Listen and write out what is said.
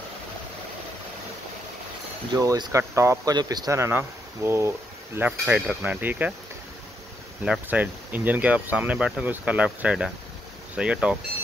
जो इसका टॉप का जो पिस्टन है ना वो लेफ़्ट साइड रखना है, ठीक है। Left side engine के आप सामने बैठोगे उसका लेफ़्ट साइड है, सही है, टॉप।